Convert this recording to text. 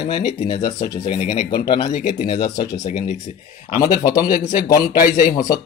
মানে 3600 সেকেন্ড। এখানে 1 ঘন্টা না লিখে 3600 সেকেন্ড লিখছি। আমাদের প্রথম লিখেছে ঘন্টায় যাই 75।